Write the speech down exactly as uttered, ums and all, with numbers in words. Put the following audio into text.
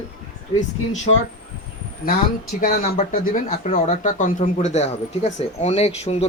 Screenshot, নাম, ঠিকানা, নাম্বারটা দিবেন, আপনার অর্ডারটা কনফার্ম করে দেওয়া হবে, ঠিক আছে? অনেক সুন্দর।